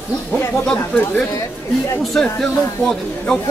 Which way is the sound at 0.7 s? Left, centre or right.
Left.